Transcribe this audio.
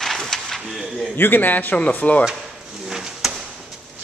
Yeah. You can ash on the floor. Yeah.